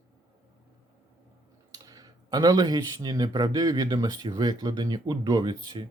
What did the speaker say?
Аналогічні неправдиві відомості викладені у довідці.